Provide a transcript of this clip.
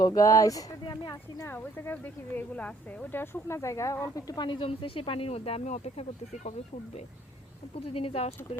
Guys. দিয়ে আমি আসি না, ওই জায়গায় দেখি যে এগুলো আছে। ওইটা শুকনা জায়গা, অল্প একটু পানি জমছে, সেই পানির মধ্যে আমি অপেক্ষা করতেছি কবে ফুটবে। প্রতিদিনই যাওয়া আসা করি।